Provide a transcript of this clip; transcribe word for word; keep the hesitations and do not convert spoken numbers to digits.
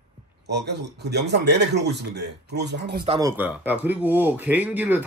어, 계속 그 영상 내내 그러고 있으면 돼. 그러고 있으면 한 컷 따먹을 거야. 야, 그리고 개인기를.